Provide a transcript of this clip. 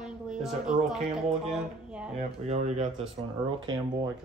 Is it Earl Campbell again? Yeah. Yep, we already got this one. Earl Campbell. I can